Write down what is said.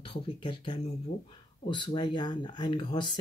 Trouver quelqu'un nouveau, ou soit il y a une grossesse.